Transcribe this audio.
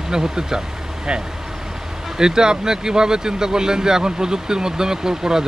আপনি হতে চান? হ্যাঁ। এটা আপনি কিভাবে চিন্তা করলেন যে এখন প্রযুক্তির মাধ্যমে করা?